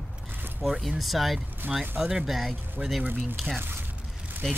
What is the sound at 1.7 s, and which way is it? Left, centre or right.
Speech, centre.